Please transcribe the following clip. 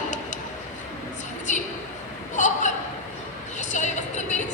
സ്വാമിജി, പാപ്പൻ കാഷായ വസ്ത്രം ധരിച്ച്.